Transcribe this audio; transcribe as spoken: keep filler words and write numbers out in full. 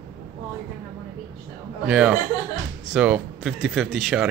Well, you're gonna have one of each, though. Yeah. So fifty fifty shot.